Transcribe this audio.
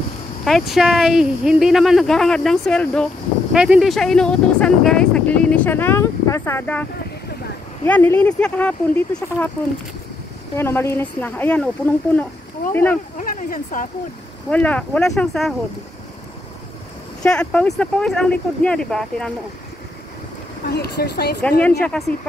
Kahit siya ay hindi naman naghahangad ng sweldo, kahit hindi siya inuutusan guys, naglilinis siya ng kalsada. Yan, nilinis niya kahapon. Dito siya kahapon. Ayan o, malinis na. Ayan o, punong-puno. Wala na siyang sahod. Wala siyang sahod. Siya at pawis na pawis ang likod niya, di ba? Tingnan mo. Ang exercise. Ganyan siya kasi.